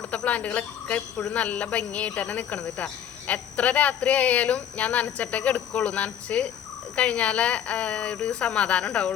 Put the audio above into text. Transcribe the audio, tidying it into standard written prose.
ഇവിടുത്തെ പ്ലാന്റുകളൊക്കെ എപ്പോഴും നല്ല ഭംഗിയായിട്ട് തന്നെ നിൽക്കണത് കേട്ടോ. എത്ര രാത്രി ആയാലും ഞാൻ നനച്ചിട്ടൊക്കെ എടുക്കുള്ളൂ. നനച്ച് കഴിഞ്ഞാലേ ഒരു സമാധാനം ഉണ്ടാവുള്ളൂ.